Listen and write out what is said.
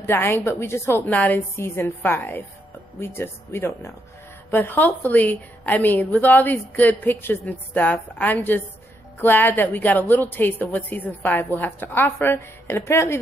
Dying, but we just hope not in season 5. We don't know. But hopefully, I mean, with all these good pictures and stuff, I'm just glad that we got a little taste of what season 5 will have to offer. And apparently